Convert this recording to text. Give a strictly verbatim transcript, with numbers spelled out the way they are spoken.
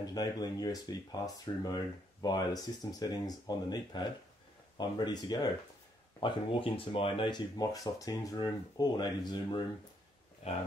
And enabling U S B pass-through mode via the system settings on the NeatPad, I'm ready to go. I can walk into my native Microsoft Teams room or native Zoom room, um,